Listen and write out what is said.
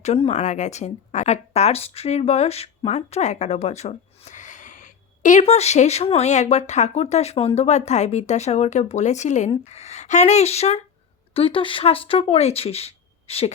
একজন মারা গেছেন, আর তার স্ত্রীর বয়স মাত্র 11 বছর। এরপর সেই সময় একবার ঠাকুরদাস বন্দ্যোপাধ্যায় বিদ্যাসাগরকে বলেছিলেন, হ্যাঁ রে ঈশ্বর, তুই তো শাস্ত্র পড়েছিস,